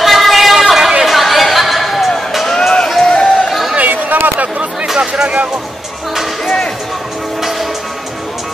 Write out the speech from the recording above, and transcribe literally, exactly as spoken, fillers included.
한세영 선수께서는 동네 이 분 남았다. 크로스페이스 확실하게 하고.